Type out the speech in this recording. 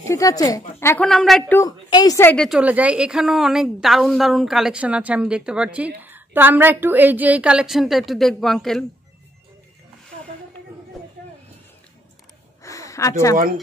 ঠিক আছে, এখন আমরা একটু এই সাইডে চলে যাই। এখানেও অনেক দারুণ দারুণ কালেকশন আছে আমি দেখতে পাচ্ছি। তো আমরা একটু এই যে এই কালেকশনটা একটু দেখবো আঙ্কেল। আচ্ছা।